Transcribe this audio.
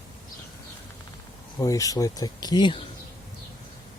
Вийшли такі.